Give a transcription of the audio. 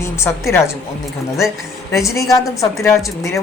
സത്യരാജും ഒന്നിക്കുന്നത്. രജനീകാന്തും സത്യരാജും നിരവധി.